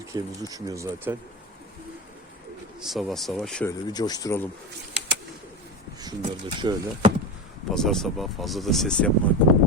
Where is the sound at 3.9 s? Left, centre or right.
Centre.